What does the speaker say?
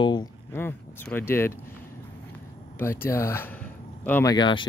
Oh, that's what I did. But oh my gosh,